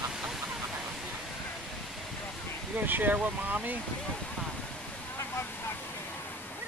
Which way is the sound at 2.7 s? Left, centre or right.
Right.